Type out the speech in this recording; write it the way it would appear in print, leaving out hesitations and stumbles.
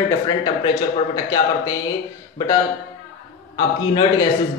Different temperature पर बेटा क्या करते हैं ये बेटा आपकी इनर्ट गैसेस।